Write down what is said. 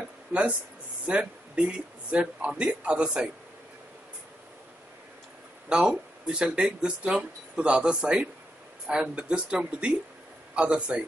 plus z dz on the other side. Now we shall take this term to the other side and this term to the other side.